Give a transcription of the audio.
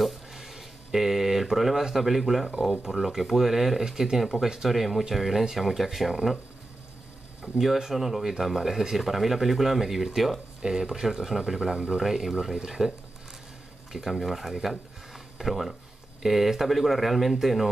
El problema de esta película, o por lo que pude leer, es que tiene poca historia y mucha violencia, mucha acción, ¿no? Yo eso no lo vi tan mal, es decir, para mí la película me divirtió. Por cierto, es una película en Blu-ray y Blu-ray 3D, qué cambio más radical. Pero bueno, esta película realmente no.